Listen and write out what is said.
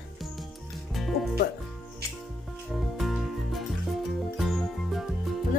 ഉപ്പ്. ഒന്ന്.